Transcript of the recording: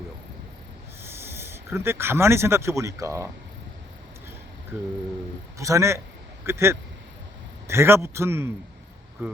그런데 가만히 생각해 보니까 그 부산의 끝에 대가 붙은 그